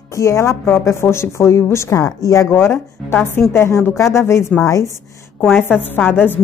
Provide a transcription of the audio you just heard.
Que ela própria foi buscar. E agora está se enterrando cada vez mais com essas fadas.